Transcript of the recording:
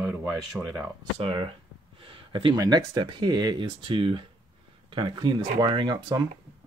Motor wire shorted out. So I think my next step here is to kind of clean this wiring up some.